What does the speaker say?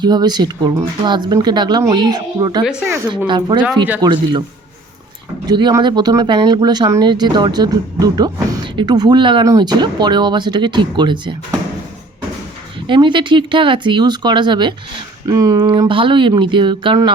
কীভাবে সেট করবো। তো হাজব্যান্ডকে ডাকলাম, ওই পুরোটা তারপরে ফিট করে দিল। যদিও আমাদের প্রথমে প্যানেলগুলো সামনের যে দরজা দুটো একটু ভুল লাগানো হয়েছিল, পরেও আবার সেটাকে ঠিক করেছে। এমনিতে ঠিকঠাক আছে, ইউজ করা যাবে, ভালোই এমনিতে, কারণ।